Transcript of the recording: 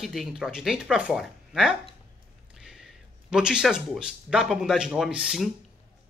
Aqui dentro, ó, de dentro para fora, né? Notícias boas. Dá para mudar de nome, sim.